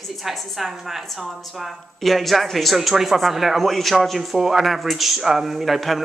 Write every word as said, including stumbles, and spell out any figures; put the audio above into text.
Because it takes the same amount of time as well. Yeah, exactly. So twenty-five pounds an hour. And what are you charging for an average, um, you know, permanent